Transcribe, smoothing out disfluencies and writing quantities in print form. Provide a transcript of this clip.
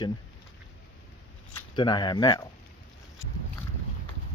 Than I am now.